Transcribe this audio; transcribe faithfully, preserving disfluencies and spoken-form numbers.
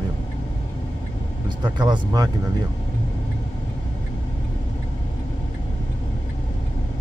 Por isso tá aquelas máquinas ali, ó.